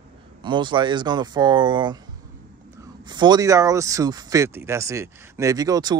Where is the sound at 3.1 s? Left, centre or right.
Centre.